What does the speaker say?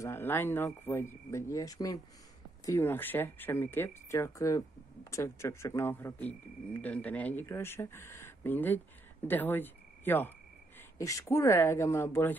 Lánynak, vagy ilyesmi. Fiúnak se, semmiképp, csak nem akarok így dönteni egyikről se, mindegy. De hogy, ja. És kurva elegem van abból, hogy